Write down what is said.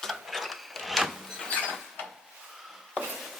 (no speech)